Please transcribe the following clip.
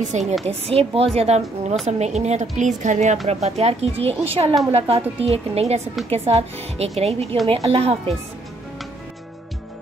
सही नहीं होते। सेब बहुत ज़्यादा मौसम में इन है, तो प्लीज़ घर में आप मुरब्बा तैयार कीजिए। इंशाअल्लाह मुलाकात होती है एक नई रेसिपी के साथ एक नई वीडियो में। अल्लाह हाफिज़।